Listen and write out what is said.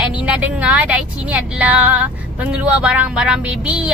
And Nina dengar Daichi ni adalah pengeluar barang-barang baby.